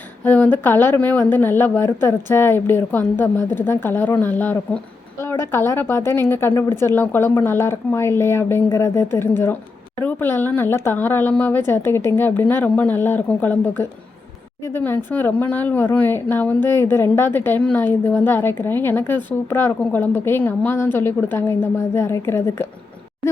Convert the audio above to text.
அது வந்து கலருமே வந்து நல்லா வறுத்தரைச்சா எப்படி இருக்கும் அந்த மாதிரி தான் கலரும் நல்லாயிருக்கும். கலரோட கலரை பார்த்தே நீங்கள் கண்டுபிடிச்சிடலாம் குழம்பு நல்லா இருக்குமா இல்லையா அப்படிங்கிறத தெரிஞ்சிடும். கருவேப்பிலெல்லாம் நல்லா தாராளமாகவே சேர்த்துக்கிட்டிங்க அப்படின்னா ரொம்ப நல்லாயிருக்கும் குழம்புக்கு. இது மேக்ஸிமம் ரொம்ப நாள் வரும். நான் வந்து இது ரெண்டாவது டைம் நான் இது வந்து அரைக்கிறேன். எனக்கு சூப்பராக இருக்கும் குழம்புக்கு. எங்கள் அம்மா தான் சொல்லி கொடுத்தாங்க இந்த மாதிரி அரைக்கிறதுக்கு. இது.